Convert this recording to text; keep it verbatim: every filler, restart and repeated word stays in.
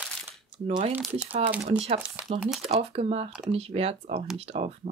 neunzig Farben und ich habe es noch nicht aufgemacht und ich werde es auch nicht aufmachen.